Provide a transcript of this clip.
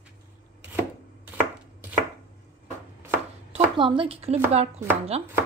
Toplamda 2 kilo biber kullanacağım.